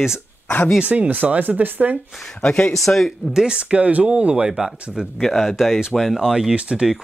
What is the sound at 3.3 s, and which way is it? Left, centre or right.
Speech, centre.